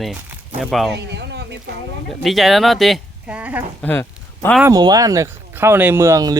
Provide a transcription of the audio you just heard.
นี่แม่เปา ใจแล้วเนาะแม่เปาเนาะ ดีใจแล้วเนาะติ ค่ะ เออป้าหมู่บ้านเนี่ยเข้าในเมือง